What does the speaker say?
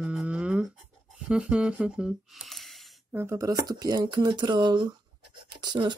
No, po prostu piękny troll. Trzymasz.